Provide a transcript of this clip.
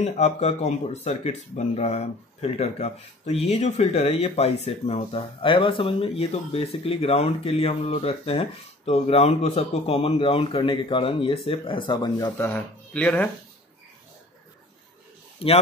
आपका सर्किट्स बन रहा है फिल्टर का। तो ये जो फिल्टर है ये पाई शेप में होता है। आया बात समझ में? ये तो बेसिकली ग्राउंड के लिए हम लोग रखते हैं, तो ग्राउंड को सबको कॉमन ग्राउंड करने के कारण ये शेप ऐसा बन जाता है। क्लियर है? यहाँ।